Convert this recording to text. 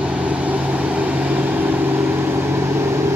(no speech)